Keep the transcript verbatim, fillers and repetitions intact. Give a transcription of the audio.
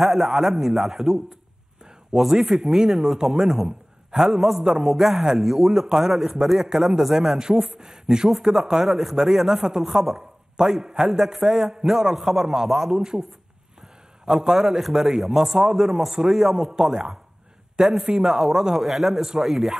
هقلق على ابني اللي على الحدود. وظيفة مين انه يطمنهم؟ هل مصدر مجهل يقول للقاهرة الإخبارية الكلام ده زي ما هنشوف؟ نشوف كده القاهرة الإخبارية نفت الخبر. طيب هل ده كفاية؟ نقرأ الخبر مع بعض ونشوف. القاهرة الإخبارية: مصادر مصرية مطلعة تنفي ما أورده إعلام إسرائيلي.